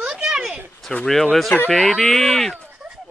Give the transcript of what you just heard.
Look at it. It's a real lizard baby.